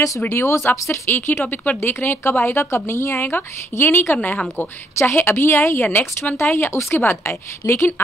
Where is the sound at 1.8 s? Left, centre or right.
Left.